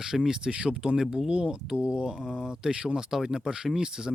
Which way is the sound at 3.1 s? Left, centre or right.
Centre.